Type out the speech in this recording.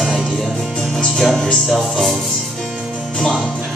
Idea. Once you got your cell phones. Come on.